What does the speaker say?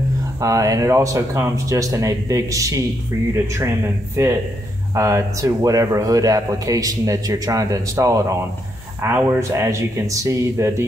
And it also comes just in a big sheet for you to trim and fit to whatever hood application that you're trying to install it on. Ours, as you can see, the